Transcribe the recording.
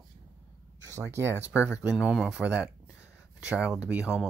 Just like, yeah, it's perfectly normal for that child to be home.